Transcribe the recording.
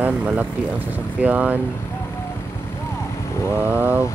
Malaki ang sasakyan. Wow.